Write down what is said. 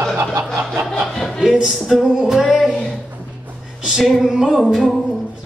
It's the way she moves.